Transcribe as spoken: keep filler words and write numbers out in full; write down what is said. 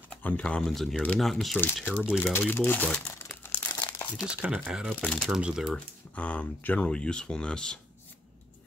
uncommons in here. They're not necessarily terribly valuable, but they just kind of add up in terms of their um, general usefulness.